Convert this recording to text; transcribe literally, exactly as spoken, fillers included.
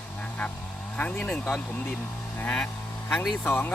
นะครับ ครั้งที่หนึ่งตอนถมดินนะฮะครั้งที่สอง